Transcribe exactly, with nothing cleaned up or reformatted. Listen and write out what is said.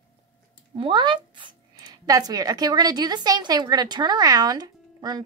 What? That's weird. Okay, we're gonna do the same thing. We're gonna turn around. We're gonna